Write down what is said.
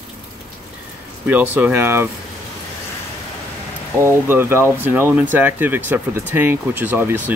We also have all the valves and elements active except for the tank, which is obviously